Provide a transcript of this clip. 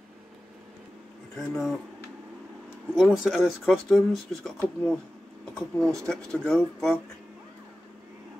Okay, now we're almost at LS Customs. Just got a couple more steps to go. Fuck.